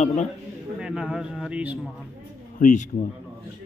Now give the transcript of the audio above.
अपना? मेरा नांऽ हरीश मान। हरीश कुमार।